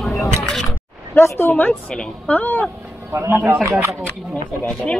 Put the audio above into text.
Last 2 months? Pa lang. Ah. Parang kayo Sagada Coffee. Sagada.